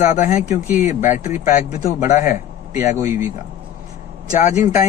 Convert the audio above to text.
ज़्यादा है क्योंकि बैटरी पैक भी तो बड़ा है टियागो ईवी का। Charging time.